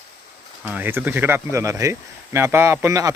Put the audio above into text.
हां, ह्याच्यातून खेकडा आतमध्ये जाणार आहे. आणि आता आपण.